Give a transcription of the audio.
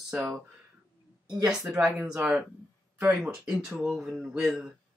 So yes, the dragons are very much interwoven with